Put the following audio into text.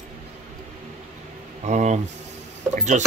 It just